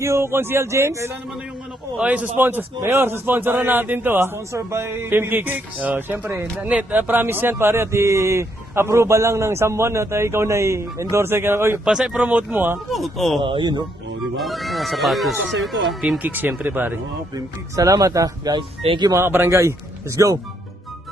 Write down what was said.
You, Consiel James. Kailan naman na yung ano ko? Okay, sa sponsor. Mayor, sa sponsor na natin to ah. Sponsor by Team Kicks. Oh, syempre, net, promise yan pare at i-approval lang ng someone at ikaw na i-endorser ka. Oy, basta i-promote mo ah. Oh, Oh, yun oh. Oh, di ba? Mga sapatos. Sa'yo to ah. Team Kicks syempre pare. Oo, Team Kicks. Salamat ah, guys. Thank you mga kabarangay. Let's go.